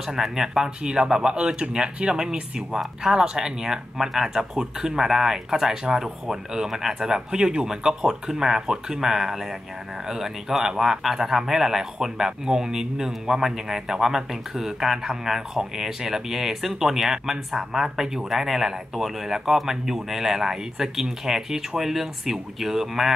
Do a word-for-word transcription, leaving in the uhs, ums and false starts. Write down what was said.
ฉะนั้นเนี่ยบางทีเราแบบว่าเออจุดเนี้ยที่เราไม่มีสิวอะถ้าเราใช้อันเนี้ยมันอาจจะผุดขึ้นมาได้ เข้าใจใช่ป่ะทุกคนเออมันอาจจะแบบเฮ้ยอยู่ๆมันก็ผดขึ้นมาผดขึ้นมาอะไรอย่างเงี้ยนะเอออันนี้ก็แบบว่าอาจจะทำให้หลาย ๆ คนแบบงงนิดนึงว่ามันยังไง แต่ว่ามันเป็นคือการทำงานของ เอ เอช เอ และ บี เอ ซึ่งตัวเนี้ยมันสามารถไปอยู่ได้ในหลาย ๆ ตัวเลย แล้วก็มันอยู่ในหลาย ๆ สกินแคร์ที่ช่วยเรื่องสิวเยอะมา